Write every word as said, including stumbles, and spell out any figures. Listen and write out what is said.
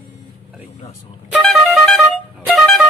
Langsung.